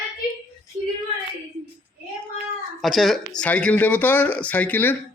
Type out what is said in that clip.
আচ্ছা, সাইকেল দেবো তো, সাইকেলের।